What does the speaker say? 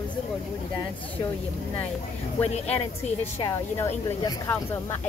Oluzungu oluwulira nti show ye munaye. When you enter into his show, English just comes on my.